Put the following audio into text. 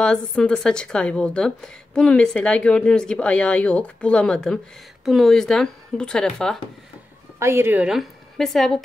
Bazısında saçı kayboldu. Bunun mesela gördüğünüz gibi ayağı yok. Bulamadım. Bunu o yüzden bu tarafa ayırıyorum. Mesela bu